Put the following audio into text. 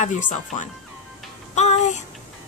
Have yourself one. Bye!